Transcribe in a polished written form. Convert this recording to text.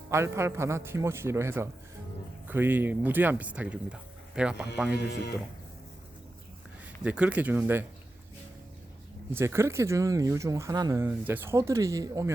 알팔파나 티모시로 해서 거의 무제한 비슷하게 줍니다. 배가 빵빵해질 수 있도록 이제 그렇게 주는데, 이제 그렇게 주는 이유 중 하나는 이제 소들이 오면.